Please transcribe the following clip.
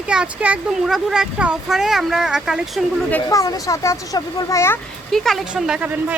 আজকে একদম উড়াধুরা একটা অফারে আমরা কালেকশনগুলো দেখবো। আমাদের সাথে আছে শফিকুল ভাইয়া। কি কালেকশন দেখাবেন ভাইয়া?